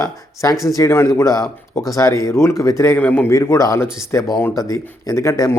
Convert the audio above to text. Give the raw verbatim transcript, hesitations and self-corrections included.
Sanction చేయడం అనేది కూడా ఒకసారి రూల్కి వ్యతిరేకమేమో మీరు కూడా ఆలోచిస్తే బాగుంటుంది. ఎందుకంటే.